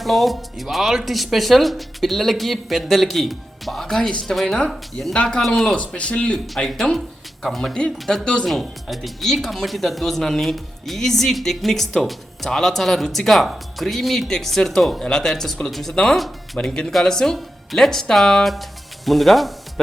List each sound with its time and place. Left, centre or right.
0.0 s speech: centre
5.1 s speech: left
7.4 s speech: centre
7.7 s speech: centre
7.9 s speech: centre
8.2 s speech: left
8.4 s speech: centre